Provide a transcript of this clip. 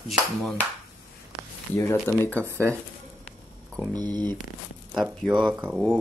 De kimono. E eu já tomei café, comi tapioca, ovo.